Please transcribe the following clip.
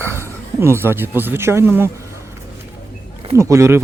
Ну, ззаді по звичайному. Ну, кольори.